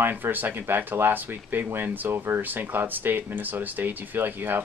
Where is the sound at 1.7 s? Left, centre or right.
Right.